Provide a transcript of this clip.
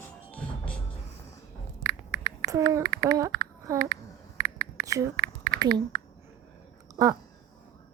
풀 주빙. 아.